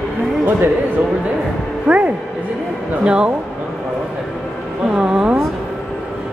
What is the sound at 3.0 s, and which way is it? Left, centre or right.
Speech, centre.